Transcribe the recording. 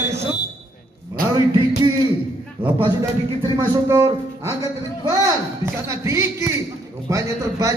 Melalui Diki, lepas sudah Diki terima Syukur, angkat Ridwan di sana Diki rupanya terbaca.